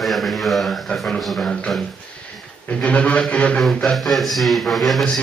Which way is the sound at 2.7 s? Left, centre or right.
Centre.